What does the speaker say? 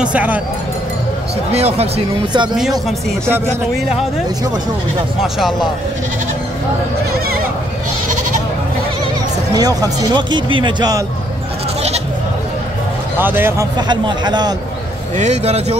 سعره؟ 650 ومتابعين. 650. شقه طويلة هذا؟ شوفه شوفه ما شاء الله. 650 وأكيد بمجال. هذا يرهم فحل مال حلال. اي درجه.